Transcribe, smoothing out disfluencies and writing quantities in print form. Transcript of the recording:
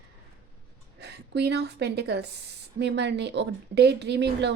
Queen of Pentacles మిమ్మల్ని ఒక day డ్రీమింగ్లో.